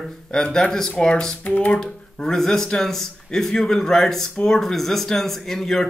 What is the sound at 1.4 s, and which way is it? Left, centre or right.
Speech, left.